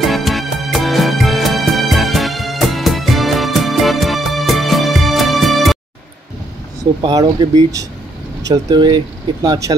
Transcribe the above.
सो पहाड़ों के बीच चलते हुए इतना अच्छा।